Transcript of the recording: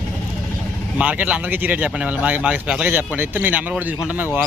మార్కెట్లో అందరికీ ఇచ్చే రేట్ చెప్పండి. మళ్ళీ మాకు స్పెషల్గా చెప్పండి. అయితే మీ నెంబర్ కూడా తీసుకుంటాం. మాకు.